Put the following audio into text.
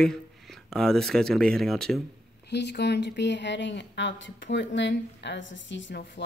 This guy's going to be heading out too. He's going to be heading out to Portland as a seasonal fly.